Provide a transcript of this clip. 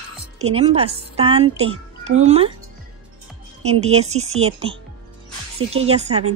Tienen bastante. Puma en 17. Así que ya saben.